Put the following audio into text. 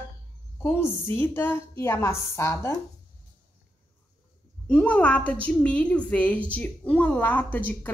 cozida e amassada, uma lata de milho verde, uma lata de